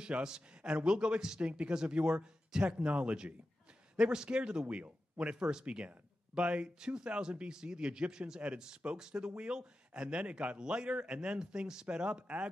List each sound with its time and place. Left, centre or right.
0.0 s speech: centre